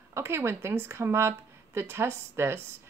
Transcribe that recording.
Okay, when things come up that test this,